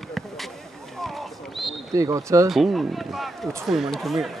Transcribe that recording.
Det er godt taget. Utrolig mange kilometer.